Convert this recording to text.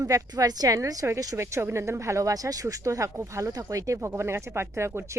Back to our channel. সবাইকে শুভেচ্ছা, অভিনন্দন, ভালোবাসা। সুস্থ থাকো, ভালো থাকো, এটাই ভগবানের কাছে প্রার্থনা করছি।